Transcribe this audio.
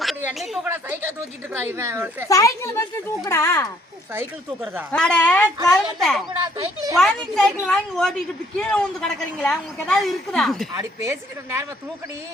என்னை தூக்குடா, சைக்கிள் தூக்கிட்டு இருக்கா இவன் ஒருத்தன். சைக்கிள் ஃபர்ஸ்ட் தூக்குடா. சைக்கிள் தூக்குறதா? அட கருமத்தை, குழந்தைங்க சைக்கிள் வாங்கி ஓட்டிட்டு இப்படி கீழே விழுந்து கிடக்குறீங்களா? உங்களுக்கு ஏதாவது இருக்குதா? அப்படி பேசிட்டு இருக்கிற நேரமா தூக்குடி.